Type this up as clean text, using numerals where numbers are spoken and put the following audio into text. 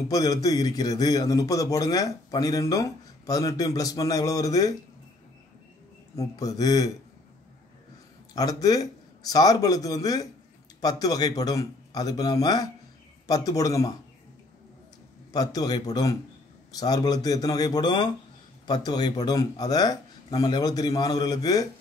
30 எழுத்து இருக்கிறது. அந்த 30 போடுங்க. 12 18 ப்ளஸ் பண்ணால் எவ்வளோ வருது? 30. அடுத்து சார்பெழுத்து வந்து 10 வகைப்படும். அது இப்போ நாம் 10 போடுங்கம்மா. 10 வகைப்படும். சார்பெழுத்து எத்தனை வகைப்படும்? 10 வகைப்படும். அதை நம்ம லெவல் 3 மாணவர்களுக்கு.